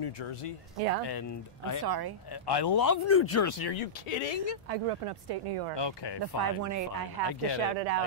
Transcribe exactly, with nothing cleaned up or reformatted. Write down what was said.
New Jersey. Yeah. I'm And I, sorry. I love New Jersey. Are you kidding? I grew up in upstate New York. The Okay, fine, five one eight. fine. I have to shout it out.